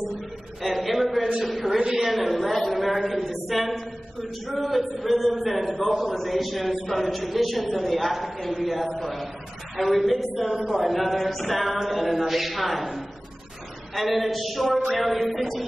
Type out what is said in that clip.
And immigrants of Caribbean and Latin American descent who drew its rhythms and its vocalizations from the traditions of the African diaspora and remixed them for another sound and another time. And in its short, nearly 50